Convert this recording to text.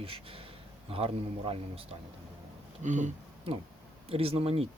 Більш гарному моральному стані, так би мовити. Тобто, ну, різноманітні.